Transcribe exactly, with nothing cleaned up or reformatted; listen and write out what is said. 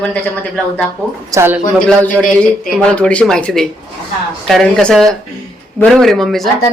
पण त्याच्यामध्ये ब्लाऊज दाखवू. चालेल, मग ब्लाऊज वरती तुम्हाला थोडीशी माहिती दे. हा. कारण कसं, बरोबर आहे मम्मीचं. आता.